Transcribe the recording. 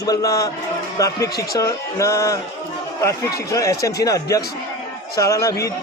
પ્રાથમિક શિક્ષણ એસએમસીના અધ્યક્ષ, શાળાના વિવિધ.